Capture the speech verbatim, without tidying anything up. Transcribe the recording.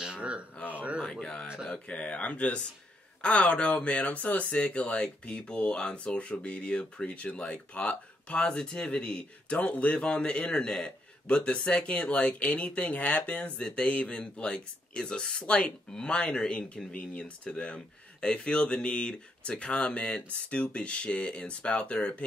Sure. sure. Oh my god. What- what's that? Okay. I'm just, I don't know, man. I'm so sick of like people on social media preaching like po- positivity. Don't live on the internet. But the second like anything happens that they even like is a slight minor inconvenience to them, they feel the need to comment stupid shit and spout their opinion.